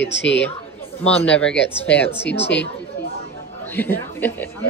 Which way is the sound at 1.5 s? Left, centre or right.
Left.